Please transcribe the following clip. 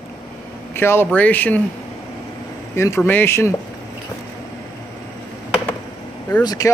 Calibration information. There's a